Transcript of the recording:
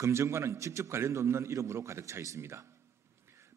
검증과는 직접 관련도 없는 이름으로 가득 차 있습니다.